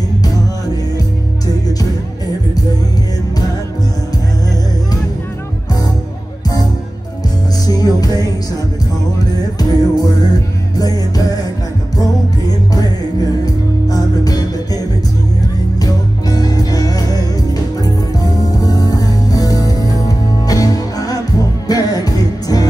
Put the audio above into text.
Party, take a trip every day in my life. I see your face, I recall every word, laying back like a broken record. I remember every tear in your eyes. I walk back in time.